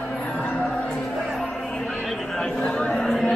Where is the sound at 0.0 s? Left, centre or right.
Centre.